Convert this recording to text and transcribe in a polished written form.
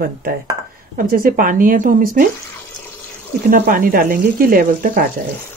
बनता है। अब जैसे पानी है तो हम इसमें इतना पानी डालेंगे कि लेवल तक आ जाए।